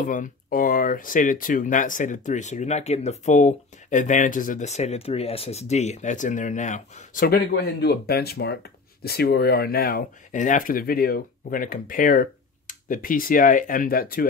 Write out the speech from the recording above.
Of them are SATA 2, not SATA 3. So you're not getting the full advantages of the SATA 3 SSD that's in there now. So we're going to go ahead and do a benchmark to see where we are now. And after the video, we're going to compare the PCI M.2